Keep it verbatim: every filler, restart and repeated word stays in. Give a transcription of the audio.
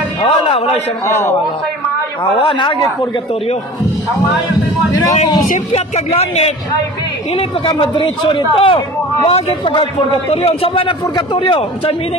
Wala, wala siya makasawa. Awa, nagi purgatorio. Pero kung sipyat kag langit, dili pa ka madiretso dito. Wagi pa kag purgatorio. Unsa ba na purgatorio? Unsa meaning?